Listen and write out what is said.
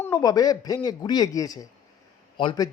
সম্পূর্ণভাবে ভেঙে গুড়িয়ে গিয়েছে। অল্পের।